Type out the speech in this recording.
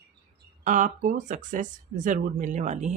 आपको सक्सेस ज़रूर मिलने वाली है।